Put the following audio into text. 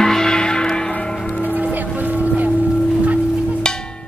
찍으세요. 먼저 찍으세요.